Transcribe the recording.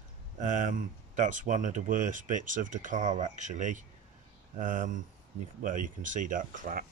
That's one of the worst bits of the car actually. You can see that crack.